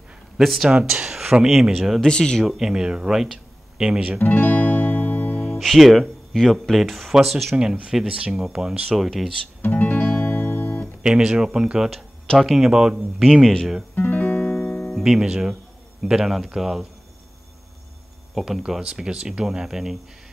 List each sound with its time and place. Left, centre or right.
0.4 s a man's voice: centre
0.7 s speech: centre
2.0 s speech: centre
2.4 s speech: centre
4.2 s music: left
5.4 s speech: centre
8.1 s a man's voice: centre
9.6 s music: left
11.0 s a man's voice: centre
13.2 s a man's voice: centre
13.9 s music: left
14.8 s a man's voice: centre
18.3 s speech: centre